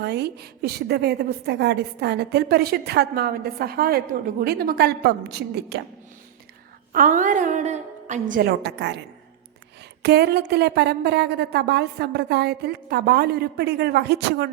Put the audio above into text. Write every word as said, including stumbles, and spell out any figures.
വിശുദ്ധ വേദപുസ്തകാടിസ്ഥാനത്തിൽ പരിശുദ്ധാത്മാവിന്റെ സഹായത്തോടുകൂടി നമുക്കല്പം ചിന്തിക്കാം. ആരാണ് അഞ്ചലോട്ടക്കാരൻ? കേരളത്തിലെ പരമ്പരാഗത തപാൽ സമ്പ്രദായത്തിൽ തപാൽ ഉരുപ്പടികൾ വഹിച്ചുകൊണ്ട്.